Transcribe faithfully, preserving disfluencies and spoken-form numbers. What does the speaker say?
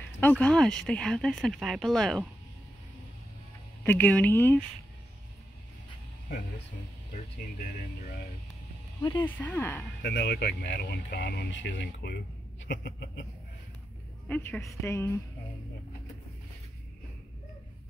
Oh gosh, they have this in Five Below. The Goonies. Oh, this one, thirteen Dead End Drive. What is that? Doesn't that look like Madeline Kahn when she's in Clue? Interesting. I don't know.